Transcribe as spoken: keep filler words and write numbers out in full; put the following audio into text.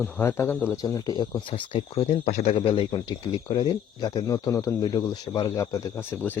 হয়ে থাকেন তাহলে চ্যানেলটি এখন সাবস্ক্রাইব করে দিন, পাশে থাকা বেল আইকনটি ক্লিক করে দিন, যাতে নতুন নতুন ভিডিওগুলো সবার আগে আপনাদের কাছে পৌঁছে।